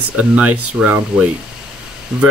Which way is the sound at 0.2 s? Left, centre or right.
Centre.